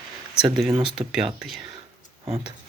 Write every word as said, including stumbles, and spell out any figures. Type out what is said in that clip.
Це дев'яносто п'ятий. От.